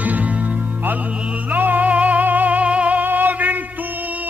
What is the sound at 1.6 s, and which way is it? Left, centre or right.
Music, right.